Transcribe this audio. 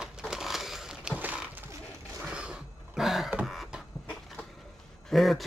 It's